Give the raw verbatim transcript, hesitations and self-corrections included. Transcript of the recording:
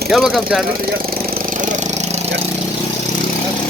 Gel bakalım Charlie. Gel. Hadi bakalım. Gel.